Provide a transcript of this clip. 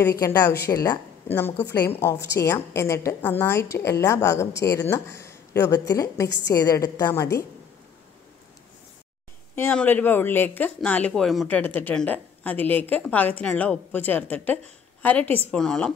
വേവിക്കേണ്ട ആവശ്യമില്ല. നമുക്ക് flame off ചെയ്യാം. എന്നിട്ട് നന്നായിട്ട് എല്ലാ ഭാഗം ചേരുന്ന രൂപത്തിൽ മിക്സ് ചെയ്തെടുത്താൽ മതി. ഇനി നമ്മളൊരു ബൗളിലേക്ക് 4 കോഴിമുട്ട എടുത്തിട്ടുണ്ട്. അതിലേക്ക് പാകത്തിനുള്ള ഉപ്പ് ചേർത്തിട്ട് അര ടീസ്പൂണോളം.